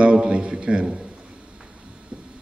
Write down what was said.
Loudly if you can.